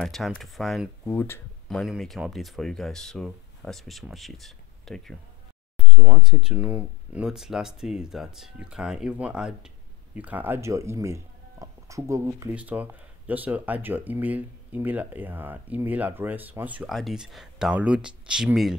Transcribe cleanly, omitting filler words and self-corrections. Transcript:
My time to find good money making updates for you guys. So that's pretty much it. Thank you. So one thing to note lastly is that you can add your email through Google Play Store. Just add your email address. Once you add it, download Gmail.